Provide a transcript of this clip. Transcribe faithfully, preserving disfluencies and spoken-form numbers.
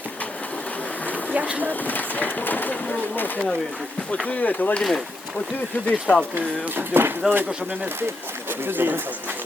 Оцю, ето, Владимир, оцю сюди ставте, сюди, далеко, щоб не нести, сюди ставте.